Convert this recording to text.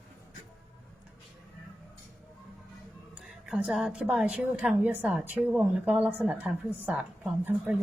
เขาจะอธิบายชื่อทางวิทยาศาสตร์ ชื่อวงศ์และก็ลักษณะทางพฤกษศาสตร์พร้อมทั้งประโยชน์